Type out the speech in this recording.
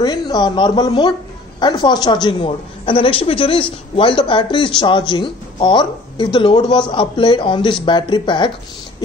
In normal mode and fast charging mode. And the next feature is while the battery is charging or if the load was applied on this battery pack,